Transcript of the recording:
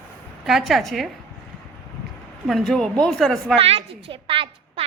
કાચા છે, પણ જુઓ, બહુ સરસ વાડી હતી. પાંચ છે, પાંચ.